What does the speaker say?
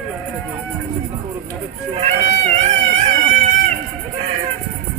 Sobie taką rozmowę przy okazji.